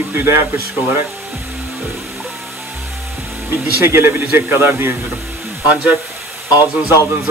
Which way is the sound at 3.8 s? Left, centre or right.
Right.